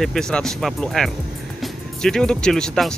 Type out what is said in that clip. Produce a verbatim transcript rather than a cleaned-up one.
C B seratus lima puluh R. Jadi untuk jalusi tang